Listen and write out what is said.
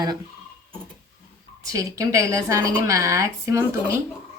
ശരിക്കും ടൈലേഴ്സ് ആണെങ്കിൽ മാക്സിമം തുണി.